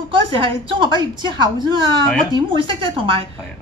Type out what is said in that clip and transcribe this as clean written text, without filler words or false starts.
嗰時係中學畢業之後啫嘛，我點會識啫？同埋。